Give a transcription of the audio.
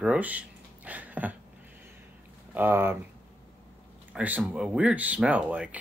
Gross. There's a weird smell, like.